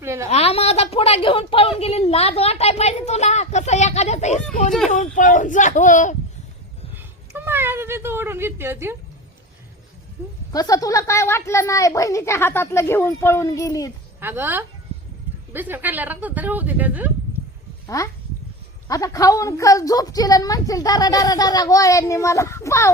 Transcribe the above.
हा, माझा पुडा घेऊन पळून गेली. लाज वाटाय पाहिजे तुला. कसं एखाद्याचं हिसकून घेऊन पळून जावं? माझ्या ते तोडून घेतली होती. कसं तुला काय वाटलं नाही, बहिणीच्या हातातलं घेऊन पळून गेलीत? अगं, बिस्किट खाल्ल्या रक्त तरी होते त्याच. हा, आता खाऊन झोपशील आणि म्हणशील डरा डरा डरा गोळ्यांनी मला पाव.